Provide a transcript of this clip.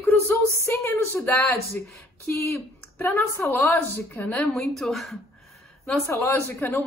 Cruzou 100 anos de idade, que para nossa lógica, né, muito nossa lógica não.